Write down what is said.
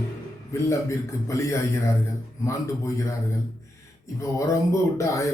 வில்லம்பிற்கு பலியாகிறார்கள், மாண்டு போகிறார்கள். இப்போ உரம்பு விட்டு 1000.